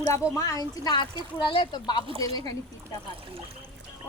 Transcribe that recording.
কুড়াবো মা, আমি বলছি, না আজকে কুড়ালে তো বাবু দেবে এখানে পিঠটা ফাটিয়ে।